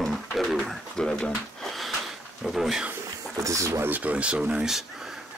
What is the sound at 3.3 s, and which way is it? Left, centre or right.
Speech, right.